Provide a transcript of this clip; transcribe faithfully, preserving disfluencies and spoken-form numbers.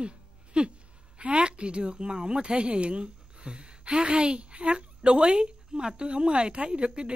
Hát thì được mà không có thể hiện. Hát hay, hát đủ ý mà tôi không hề thấy được cái.